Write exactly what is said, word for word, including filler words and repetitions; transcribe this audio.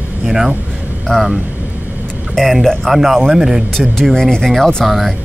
You know? Um, and I'm not limited to do anything else on a